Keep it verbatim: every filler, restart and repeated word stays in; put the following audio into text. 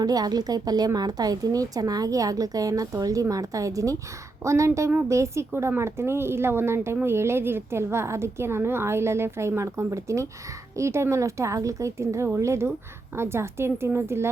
ನೋಡಿ, ಹಾಗಲಕಾಯಿ ಪಲ್ಯ ಮಾಡ್ತಾಯಿದ್ದೀನಿ. ಚೆನ್ನಾಗಿ ಹಾಗಲಕಾಯನ್ನು ತೊಳೆದು ಮಾಡ್ತಾಯಿದ್ದೀನಿ. ಒಂದೊಂದು ಟೈಮು ಬೇಯಿಸಿ ಕೂಡ ಮಾಡ್ತೀನಿ, ಇಲ್ಲ ಒಂದೊಂದು ಟೈಮು ಎಳೆದಿರುತ್ತೆ ಅಲ್ವಾ, ಅದಕ್ಕೆ ನಾನು ಆಯಿಲಲ್ಲೇ ಫ್ರೈ ಮಾಡ್ಕೊಂಡ್ಬಿಡ್ತೀನಿ. ಈ ಟೈಮಲ್ಲಿ ಅಷ್ಟೇ ಹಾಗಲಕಾಯಿ ತಿಂದರೆ ಒಳ್ಳೆಯದು, ಜಾಸ್ತಿ ಏನು ತಿನ್ನೋದಿಲ್ಲ.